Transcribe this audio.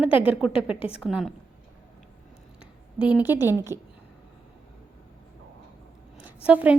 దగ్గర కుట్టే పెట్టేసుకున్నాను దీనికి దీనికి. So friends.